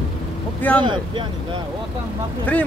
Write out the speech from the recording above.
Он пьяный. Пьяный, да. Вот там. Три.